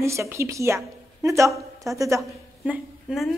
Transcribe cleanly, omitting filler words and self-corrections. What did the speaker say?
你小屁屁呀，那走走走走，来来。